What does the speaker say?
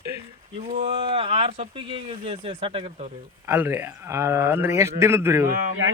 ಇವು ಆರು ಸೊಪ್ಪಿಗೆ ಸೆಟ್ ಆಗಿರ್ತಾವ್ರಿ ಇವು. ಅಲ್ರಿ, ಅಂದ್ರೆ ಎಷ್ಟು ದಿನದ್ದು ರೀ ಇವು?